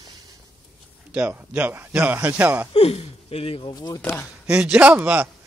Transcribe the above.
Ya va, ya va, ya va, ya va. El hijo puta. Ya va.